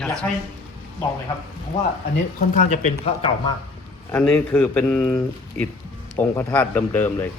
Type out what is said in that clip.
อยากให้บอกหน่อยครับ เพราะว่าอันนี้ค่อนข้างจะเป็นพระเก่ามาก อันนี้คือเป็นอิฐองค์พระธาตุเดิมๆเลย